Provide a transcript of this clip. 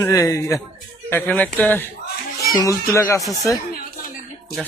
এখানে একটা শিমুলতুলা গাছ আছে।